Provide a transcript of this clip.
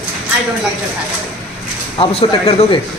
I don't like the fashion. आप उसको टक्कर दोगे?